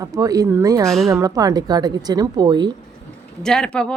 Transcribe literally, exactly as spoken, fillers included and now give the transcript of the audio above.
അപ്പോൾ ഇന്ന് ഞാൻ നമ്മളെ പാണ്ടിക്കാട് കിച്ചനും പോയി. ജാരപ്പ.